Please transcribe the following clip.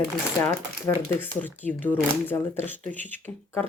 50 твердих сортів дурум. Взяли три штучечки.